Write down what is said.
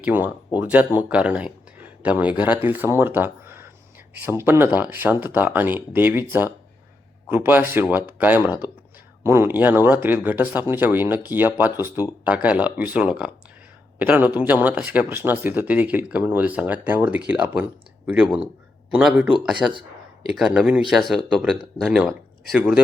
किंवा ऊर्जात्मक कारण आहे. त्यामुळे घरातील संपन्नता, शांतता आणि देवीचा कृपाआशीर्वाद कायम राहतो. म्हणून या नवरात्रीत घटस्थापनेच्या वेळी नक्की या 5 वस्तू टाकायला विसरू नका. मित्रांनो, तुमच्या मनात असे काही प्रश्न असतील तर ते देखील कमेंटमध्ये सांगा, त्यावर देखील आपण व्हिडिओ बनवू. पुन्हा भेटू अशाच एका नवीन विषयासह. तोपर्यंत धन्यवाद. श्री गुरुदेव.